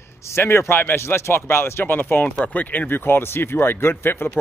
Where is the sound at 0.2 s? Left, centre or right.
Left.